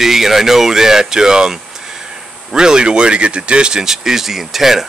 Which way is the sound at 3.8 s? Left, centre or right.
Centre.